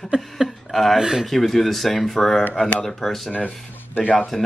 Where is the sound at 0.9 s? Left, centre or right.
Centre.